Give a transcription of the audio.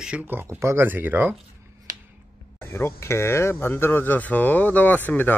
쉬울 것 같고 빨간색이라 이렇게 만들어져서 나왔습니다.